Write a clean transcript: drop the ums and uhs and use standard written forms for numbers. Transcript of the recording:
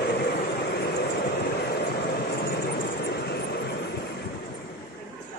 (no speech)